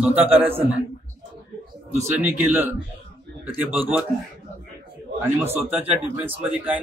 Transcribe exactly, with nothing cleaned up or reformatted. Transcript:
स्वतः करायचं नाही, दुसऱ्यांनी केलं तर ते बघवत नाही आणि मग स्वतःच्या डिफेन्समध्ये काय.